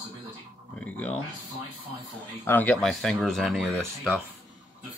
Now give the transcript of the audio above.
There you go. I don't get my fingers in any of this stuff.